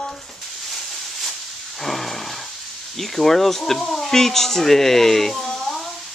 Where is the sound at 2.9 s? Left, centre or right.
Centre.